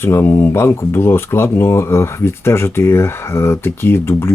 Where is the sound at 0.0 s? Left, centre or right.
Left.